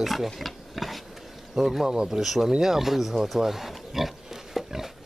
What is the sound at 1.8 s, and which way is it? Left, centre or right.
Speech, right.